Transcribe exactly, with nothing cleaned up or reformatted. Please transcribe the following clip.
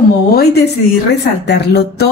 Como hoy decidí resaltarlo todo.